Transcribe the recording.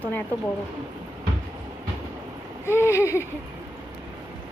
এত বড়।